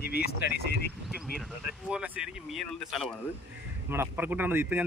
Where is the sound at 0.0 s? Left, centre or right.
Left.